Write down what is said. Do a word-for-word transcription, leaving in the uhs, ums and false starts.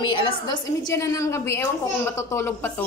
Alas dos treinta na ng gabi. Ewan ko kung matutulog pa to.